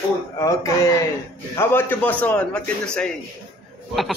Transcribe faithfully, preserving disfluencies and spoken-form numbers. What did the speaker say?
Okay. How about you, Boson? What can you say? What?